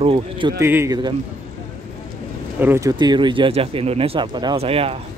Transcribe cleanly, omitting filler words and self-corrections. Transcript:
Cuti gitu kan. Ruh cuti, ruh ijazah ke Indonesia. Padahal saya